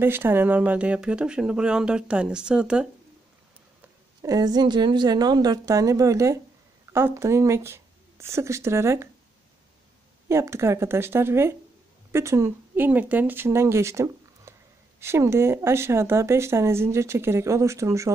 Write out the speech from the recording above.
5 tane normalde yapıyordum. Şimdi buraya 14 tane sığdı. Zincirin üzerine 14 tane böyle alttan ilmek sıkıştırarak yaptık arkadaşlar ve bütün ilmeklerin içinden geçtim. Şimdi aşağıda 5 tane zincir çekerek oluşturmuş